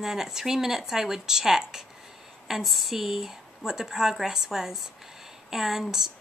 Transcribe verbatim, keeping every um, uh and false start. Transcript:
Then at three minutes I would check and see what the progress was. And